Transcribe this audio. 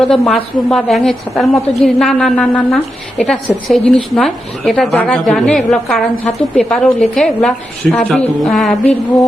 Mushroom বা ব্যাঙের ছাতার মতো জিনিস, না না না না না, এটা সেই জিনিস নয়। এটা যারা জানে এগুলো কারান ছাতু, পেপারেও লেখে এগুলা। বীরভূম।